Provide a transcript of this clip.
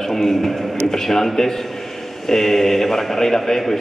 Son impresionantes. E para a carreira a pé, pois.